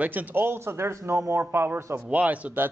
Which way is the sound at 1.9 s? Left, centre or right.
Right.